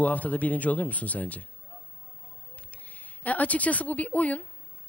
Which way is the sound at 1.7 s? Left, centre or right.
Left.